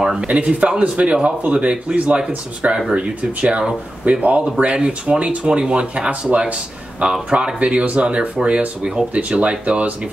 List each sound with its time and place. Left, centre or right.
0.0 s speech: centre
0.3 s speech: right
4.7 s speech: right